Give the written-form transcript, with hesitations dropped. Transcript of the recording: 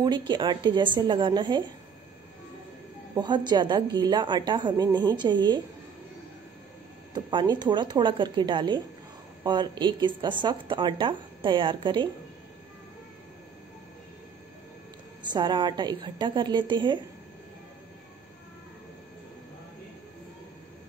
पूड़ी के आटे जैसे लगाना है। बहुत ज़्यादा गीला आटा हमें नहीं चाहिए, तो पानी थोड़ा थोड़ा करके डालें और एक इसका सख्त आटा तैयार करें। सारा आटा इकट्ठा कर लेते हैं।